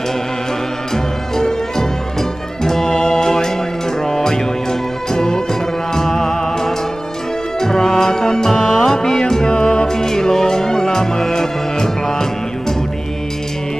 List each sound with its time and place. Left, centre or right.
1.4 s music: centre
9.5 s music: left
9.8 s music: centre